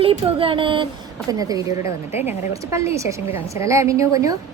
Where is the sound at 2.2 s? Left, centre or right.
Centre.